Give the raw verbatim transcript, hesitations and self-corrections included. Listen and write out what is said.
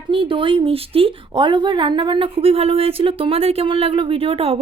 চাটনি, দই, মিষ্টি, all over রান্নাবান্না খুবই ভালো হয়েছিল। তোমাদের কেমন লাগলো ভিডিওটা?